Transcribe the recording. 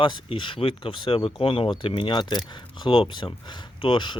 І швидко все виконувати, міняти хлопцям. Тож.